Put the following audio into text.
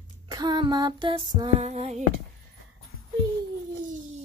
Come up the slide. Whee!